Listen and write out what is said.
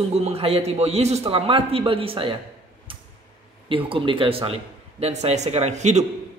Sungguh menghayati bahwa Yesus telah mati bagi saya, dihukum di kayu salib, dan saya sekarang hidup.